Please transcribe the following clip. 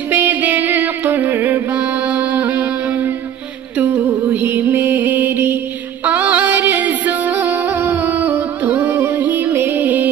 पे दिल कुर्बान, तू ही मेरी आरज़ू, तू ही मेरी।